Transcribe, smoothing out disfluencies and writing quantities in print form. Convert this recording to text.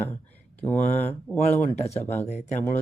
किंवा वाळवंटाचा भाग आहे, त्यामुळं.